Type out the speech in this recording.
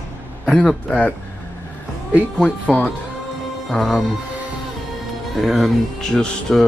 I ended up at 8-point font, and just